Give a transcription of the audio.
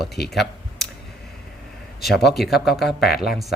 ทีครับ เฉพาะกิจครับ 998 ล่าง